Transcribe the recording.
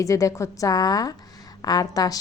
এই যে দেখো চা আর তার।